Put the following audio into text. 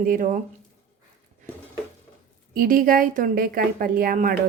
ಇಡಿಗಾಯಿ ತೊಂಡೆಕಾಯಿ ಪಲ್ಯ ಮಾಡೋದು.